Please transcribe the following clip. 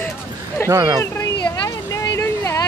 No, no. Era un río, ah, no, era un lago.